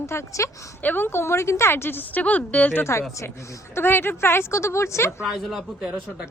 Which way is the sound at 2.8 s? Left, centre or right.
Left.